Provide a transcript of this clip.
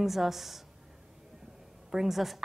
Brings us